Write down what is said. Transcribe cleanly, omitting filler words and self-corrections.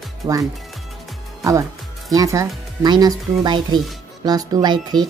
1। अब यहाँ छ -2/3 प्लस 2/3।